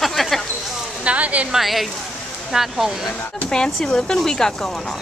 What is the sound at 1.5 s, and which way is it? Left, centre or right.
Speech, centre.